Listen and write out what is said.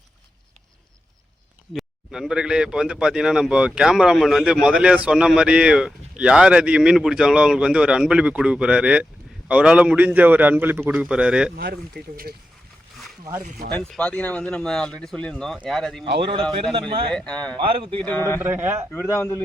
நண்பர்களே, இப்போ வந்து பார்த்தீங்கன்னா நம்ம கேமராமேன் வந்து முதல்ல சொன்ன மாதிரி யார் அதிக மீன் பிடிச்சாங்களோ அவங்களுக்கு வந்து ஒரு அன்பளிப்பு கொடுக்க போகிறாரு. அவரால் முடிஞ்ச ஒரு அன்பளிப்பு கொடுக்க போகிறாரு. ஃப்ரெண்ட்ஸ், பார்த்தீங்கன்னா வந்து நம்ம ஆல்ரெடி சொல்லியிருந்தோம் யார் அதிகமாக அவரோட பெருந்தன்மை. மார்க்கு தூக்கிட்டு கொடுன்றாங்க. இவர் தான் வந்து.